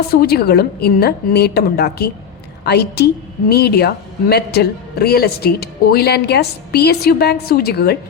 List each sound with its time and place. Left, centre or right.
0.1 s a woman's voice: left